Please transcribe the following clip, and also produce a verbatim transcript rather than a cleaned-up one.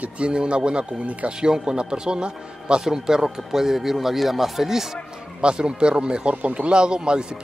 Que tiene una buena comunicación con la persona, va a ser un perro que puede vivir una vida más feliz, va a ser un perro mejor controlado, más disciplinado.